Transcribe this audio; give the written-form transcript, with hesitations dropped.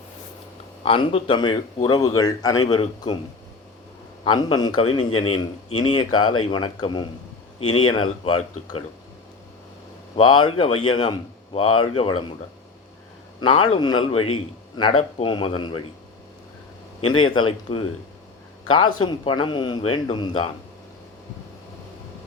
அன்பு தமிழ் உறவுகள் அனைவருக்கும் அன்பன் கவிநெஞ்சனின் இனிய காலை வணக்கமும் இனிய நல் வாழ்த்துக்களும். வாழ்க வையகம், வாழ்க வளமுடன். நாளும் நல்வழி, நடப்போம் அதன் வழி. இன்றைய தலைப்பு, காசும் பணமும் வேண்டும் தான்.